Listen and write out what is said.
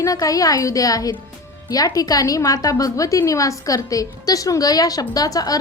ना काही आयुधे आहेत. या ठिकाणी माता भगवती निवास करते. सप्तशृंग या शब्दाचा अर्थ.